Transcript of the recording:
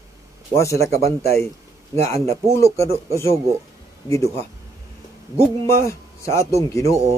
Wa sila kabantay nga ang napulo ka sugo giduha. Gugma sa atong Ginoo.